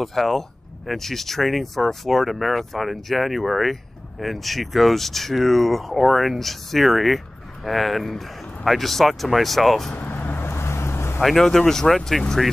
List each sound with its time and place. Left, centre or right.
0.0 s speech: centre
9.9 s vehicle: left
11.1 s speech: centre